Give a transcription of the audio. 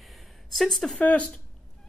Since the first